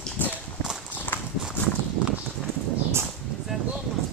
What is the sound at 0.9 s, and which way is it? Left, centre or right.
Clip-clop, left.